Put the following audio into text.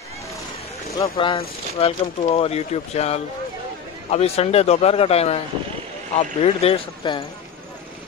Hello friends, welcome to our YouTube channel. अभी Sunday दोपहर का टाइम है, आप भीड़ देख सकते हैं।